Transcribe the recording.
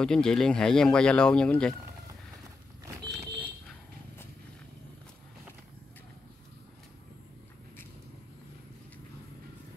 Cô chú anh chị liên hệ với em qua Zalo nha quý anh chị.